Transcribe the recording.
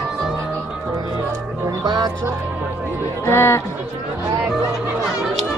Un bacio.